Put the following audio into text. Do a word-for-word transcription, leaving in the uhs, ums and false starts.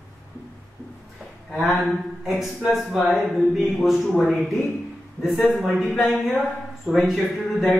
and x plus y will be equals to one eighty. This is multiplying here, so when shifted to that